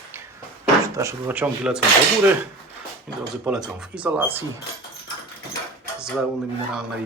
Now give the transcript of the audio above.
Już też rurociągi lecą do góry. Moi drodzy, polecą w izolacji z wełny mineralnej.